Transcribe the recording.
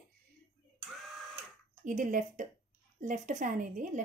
ఇది left fan. ఇది.